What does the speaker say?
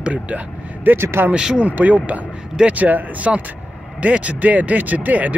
Bruddet. Det er ikke permisjon på jobben. Det er ikke sant? Det er ikke det, det er ikke det.